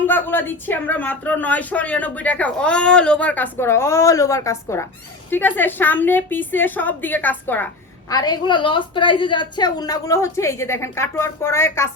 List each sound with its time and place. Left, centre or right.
0.0 s speech: centre